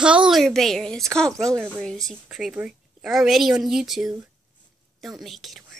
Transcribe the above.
Polar bear. It's called Roller Bears, you creeper. You're already on YouTube. Don't make it worse.